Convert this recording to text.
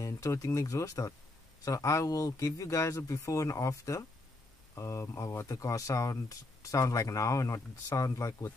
And sorting the exhaust out. So I will give you guys a before and after of what the car sounds like now and what it sounds like with